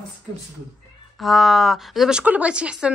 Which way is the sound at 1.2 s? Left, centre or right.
Centre.